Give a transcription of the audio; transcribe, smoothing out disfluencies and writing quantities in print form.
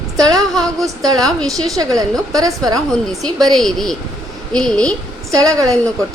ಸ್ಥಳ ಹಾಗೂ ಸ್ಥಳ ವಿಶೇಷಗಳನ್ನು ಪರಸ್ಪರ ಹೊಂದಿಸಿ ಬರೆಯಿರಿ. ಇಲ್ಲಿ ಸ್ಥಳಗಳನ್ನು.